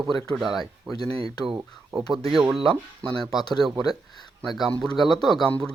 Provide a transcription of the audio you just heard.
উপরে একটু দাঁড়াই, ওই জন্যই একটু ওপর দিকে উঠলাম, মানে পাথরের ওপরে, মানে গাম্বুট গেল তো গাম্বুট।